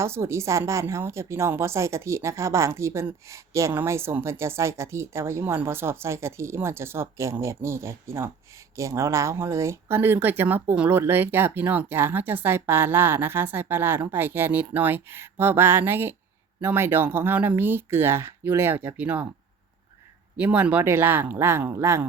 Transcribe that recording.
สูตรอีสานบ้านเฮาจ้ะพี่น้องบ่ใส่กะทินะคะ บางทีเพิ่นแกงหน่อไม้ส้มเพิ่นจะใส่กะทิ แต่ว่าอีหม่อนบ่ชอบใส่กะทิอีหม่อนจะชอบแกงแบบนี้จ้ะพี่น้องแกงลาวๆเฮาเลยก่อนอื่นก็จะมาปรุงรสเลยจ้ะพี่น้องจ้าเฮาจะใส่ปลาร้านะคะ ใส่ปลาร้าลงไปแค่นิดหน่อย เพราะว่าในหน่อไม้ดองของเฮานะมีเกลืออยู่แล้วจ้ะพี่น้อง ยายม่อนบ่ได้ล้าง